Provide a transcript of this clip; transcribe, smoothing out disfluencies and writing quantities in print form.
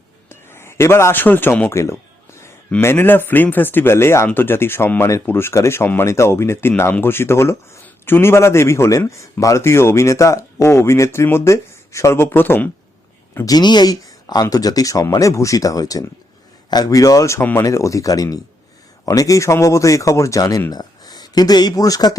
এবার আসল চমক এলো। ম্যানিলা ফিল্ম ফেস্টিভ্যালে আন্তর্জাতিক সম্মানের পুরস্কারে সম্মানিতা অভিনেত্রীর নাম ঘোষিত হলো। চুনিবালা দেবী হলেন ভারতীয় অভিনেতা ও অভিনেত্রীর মধ্যে সর্বপ্রথম যিনি এই আন্তর্জাতিক সম্মানে ভূষিতা হয়েছেন। এক বিরল সম্মানের অধিকারিণী। অনেকেই সম্ভবত এই খবর জানেন না, কিন্তু এই পুরস্কার।